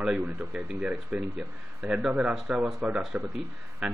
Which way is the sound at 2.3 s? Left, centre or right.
Centre.